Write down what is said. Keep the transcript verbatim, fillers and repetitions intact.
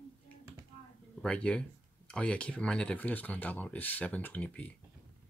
Right here. Oh yeah, keep in mind that the video is gonna download is seven twenty p.